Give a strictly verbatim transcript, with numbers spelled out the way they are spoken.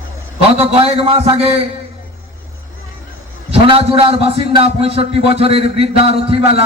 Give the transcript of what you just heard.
গত কয়েক মাস আগে সোনাচূড়ার বাসিন্দা পঁয়ষট্টি বছরের বৃদ্ধা রথিবালা।